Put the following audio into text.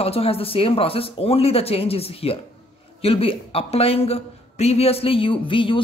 Also has the same process, only the change is here. You'll be applying, previously we used